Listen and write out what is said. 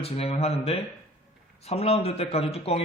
진행을 하는데 3라운드 때까지 뚜껑이